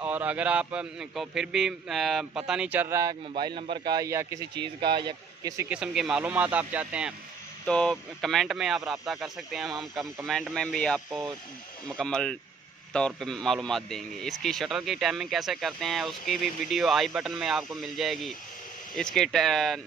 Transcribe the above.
और अगर आप को फिर भी पता नहीं चल रहा है मोबाइल नंबर का या किसी चीज़ का या किसी किस्म की मालूमात आप चाहते हैं तो कमेंट में आप राब्ता कर सकते हैं। हम कमेंट में भी आपको मुकम्मल तौर पे मालूमात देंगे। इसकी शटर की टाइमिंग कैसे करते हैं उसकी भी वीडियो आई बटन में आपको मिल जाएगी। इसके।